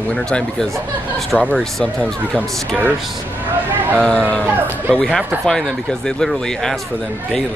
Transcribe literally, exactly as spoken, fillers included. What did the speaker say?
Wintertime because strawberries sometimes become scarce. Um, but we have to find them because they literally ask for them daily.